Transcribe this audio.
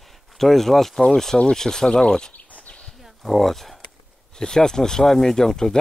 Кто из вас получится лучший садовод? Вот. Сейчас мы с вами идем туда.